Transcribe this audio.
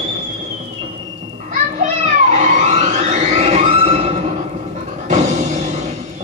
I'm here!